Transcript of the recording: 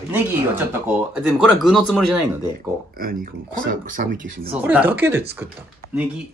ネギをちょっとこう、でもこれは具のつもりじゃないので、こう。何この臭み消しの。これだけで作ったの？ネギ。